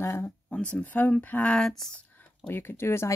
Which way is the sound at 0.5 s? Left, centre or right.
Centre.